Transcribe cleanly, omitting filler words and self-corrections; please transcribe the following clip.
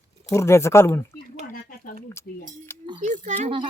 कुरड्याचं कालवण.